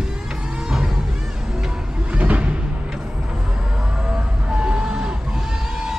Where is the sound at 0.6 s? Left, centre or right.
Centre.